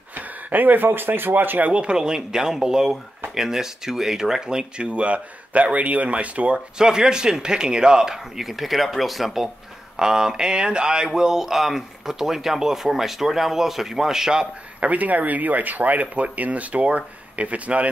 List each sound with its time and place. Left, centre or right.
0.1 s speech: right
1.7 s speech: right
6.8 s speech: centre
14.9 s speech: right